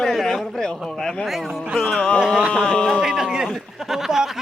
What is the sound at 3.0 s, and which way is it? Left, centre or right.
Speech, centre.